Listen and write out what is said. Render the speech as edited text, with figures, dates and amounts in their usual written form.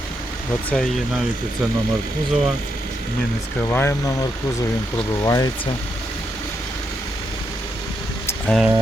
Оце є навіть оце номер кузова. Ми не скриваємо номер кузова, він пробивається.